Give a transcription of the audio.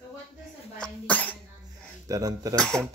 So what does a binding and an unbinding? Dun, dun, dun, dun.